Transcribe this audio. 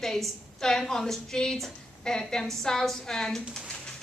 They stand on the streets themselves and.